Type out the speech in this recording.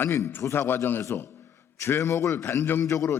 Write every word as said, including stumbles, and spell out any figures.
아닌 조사 과정에서 죄목을 단정적으로.